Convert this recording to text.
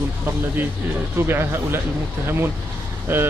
المحضر الذي توبع هؤلاء المتهمون.